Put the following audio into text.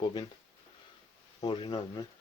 Bobin orijinal mi?